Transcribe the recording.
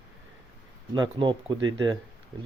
На кнопку, де йде.